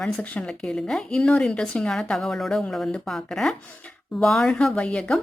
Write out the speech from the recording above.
Comment செக்ஷனில் கேளுங்க. இன்னொரு இன்ட்ரெஸ்டிங்கான தகவலோடு உங்களை வந்து பார்க்குறேன். வாழ்க வையகம்.